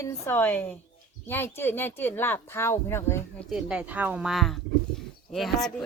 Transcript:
นซอยยายจืดยายจืดลาบเท่าพี่น้องเอ้ยยายจืดได้เท่ามา เอ้ฮะสิ